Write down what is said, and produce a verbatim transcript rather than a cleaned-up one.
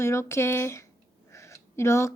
이렇게 이렇게.